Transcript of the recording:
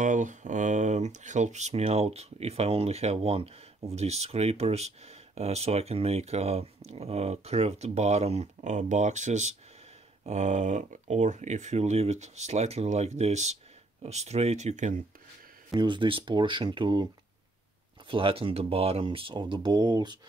File helps me out if I only have one of these scrapers, so I can make curved bottom boxes, or if you leave it slightly like this straight, you can use this portion to flatten the bottoms of the bowls.